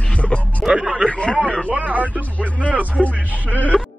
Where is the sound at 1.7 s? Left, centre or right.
Right.